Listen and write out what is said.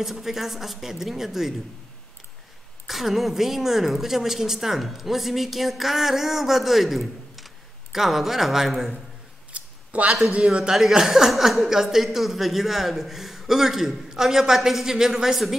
Só pra pegar as pedrinhas, doido. Cara, não vem, mano. Quanto diamante que a gente tá? 11.500. Caramba, doido. Calma, agora vai, mano. 4 de imã, tá ligado? Gastei tudo, peguei nada. Ô, Luke, a minha patente de membro vai subir.